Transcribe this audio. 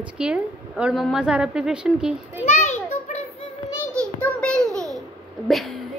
की है और मम्मा सारा प्रिपरेशन की। नहीं, तू प्रिपरेशन नहीं की, तुम बिल्ली।